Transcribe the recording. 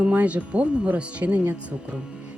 Майже повного розчинення цукру.